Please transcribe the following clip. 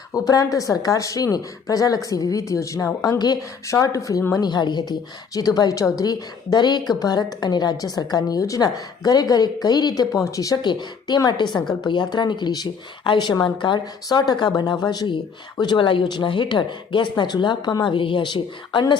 ઉપરાંત સરકારશ્રીની પ્રજાલક્ષી વિવિધ યોજનાઓ અંગે શોર્ટ ફિલ્મ નિહાળી હતી. જીતુભાઈ ચૌધરી દરેક ભારત અને રાજ્ય સરકારની યોજના ઘરે ઘરે કઈ રીતે પહોંચી શકે તે માટે સંકલ્પ યાત્રા નીકળી છે. આયુષ્યમાન કાર્ડ 100% બનાવવા જોઈએ. ઉજ્જવલા યોજના હેઠળ ગેસના ચૂલા આપવામાં આવી રહ્યા છે. અન્ન